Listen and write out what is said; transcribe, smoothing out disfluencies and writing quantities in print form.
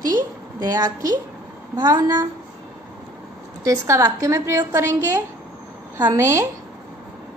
दया की भावना। तो इसका वाक्य में प्रयोग करेंगे। हमें।